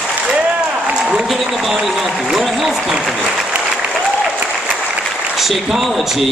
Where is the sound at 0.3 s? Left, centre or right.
Centre.